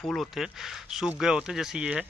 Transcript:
फूल होते हैं सूख गए होते हैं, जैसे ये है।